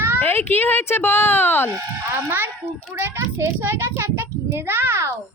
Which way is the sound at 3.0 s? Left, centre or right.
Right.